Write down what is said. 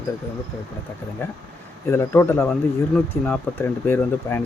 இருக்கிறது வந்து குறிப்பிடத்தக்கதுங்க. இதில் டோட்டலாக வந்து 242 பேர் வந்து பயணம்.